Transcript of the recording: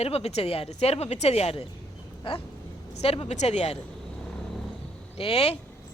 செருப்பை பிச்சது யார்? செருப்பை பிச்சது யார்? ஆ, செருப்பு பிச்சது யார்? டேய்.